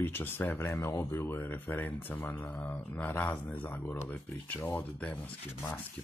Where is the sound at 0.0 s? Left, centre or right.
Left.